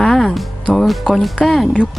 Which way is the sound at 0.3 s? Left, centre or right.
Centre.